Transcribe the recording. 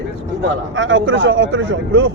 ఒక్క నిమిషం, ఒక్క నిమిషం. ఇప్పుడు.